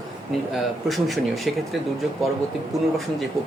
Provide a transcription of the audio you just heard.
প্রশংসনীয়। সেক্ষেত্রে দুর্যোগ পরবর্তী পুনর্বাসন যে